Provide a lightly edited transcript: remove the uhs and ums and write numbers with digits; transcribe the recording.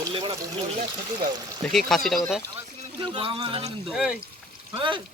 দেখি খাসিটা কোথায়।